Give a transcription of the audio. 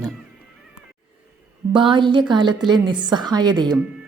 ബാല്യകാലത്തിലെ നിസ്സഹായതയും.